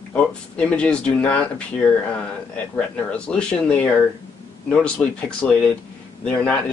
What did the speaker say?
Images do not appear at retina resolution. They are noticeably pixelated. They are not as